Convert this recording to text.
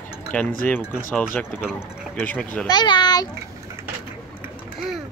Kendinize iyi bakın. Sağlıcakla kalın. Görüşmek üzere. Bay bay.